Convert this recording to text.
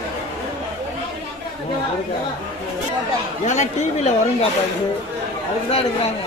ஏன்னா டிவியில் வரும் பாப்பா, இது அதுக்கு தான் எடுக்கிறாங்க.